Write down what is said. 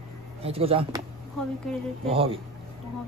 はい、チコちゃん。ご褒美くれるって。ご褒美。ご褒。